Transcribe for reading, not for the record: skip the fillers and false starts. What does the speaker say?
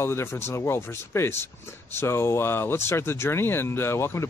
All the difference in the world for space. So let's start the journey, and welcome to